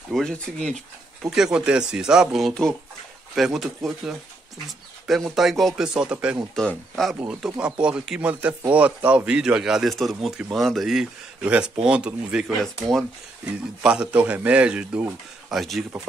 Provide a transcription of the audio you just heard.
Hoje é o seguinte, por que acontece isso? Ah, Bruno, eu tô... Pergunta, perguntar igual o pessoal tá perguntando. Ah, Bruno, eu tô com uma porca aqui, manda até foto, tal, vídeo. Eu agradeço todo mundo que manda aí. Eu respondo, todo mundo vê que eu respondo. E passa até o remédio, dou as dicas pra